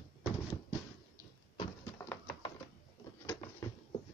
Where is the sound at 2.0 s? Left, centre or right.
Centre.